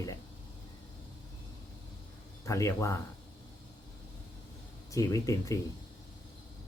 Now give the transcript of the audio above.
แหละ ท่านเรียกว่า ชีวิตินทรีย์